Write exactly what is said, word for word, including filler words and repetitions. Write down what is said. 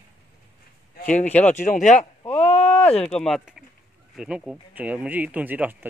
Khi khi là chỉ trong thế, ô, giờ cái mà được nó cũng chẳng có gì tuần gì đâu.